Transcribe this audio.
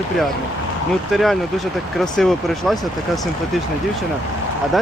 Приятно. Ну, ти реально дуже так красиво пройшлася, така симпатична дівчина. А далі.